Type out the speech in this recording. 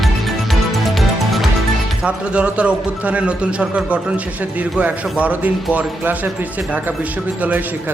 ছাত্র জনতার অভ্যুত্থানে নতুন সরকার গঠন শেষে দীর্ঘ 112 দিন পর ক্লাসে ফিরছে ঢাকা বিশ্ববিদ্যালয়ের শিক্ষার্থী।